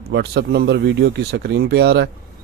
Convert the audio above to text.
WhatsApp number video की screen पे आ रहा है।